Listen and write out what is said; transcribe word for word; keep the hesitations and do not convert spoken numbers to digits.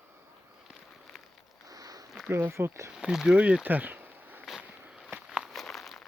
Bu kadar foto video yeter.